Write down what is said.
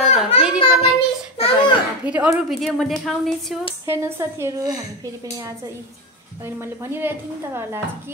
र फेरि पनि तपाईँहरूलाई म फेरि अरू भिडियोमा देखाउने छु। हेर्नु साथीहरू, हामी फेरि पनि आज अहिले मैले भनिरहेको थिएँ नि तपाईँहरूलाई आज के।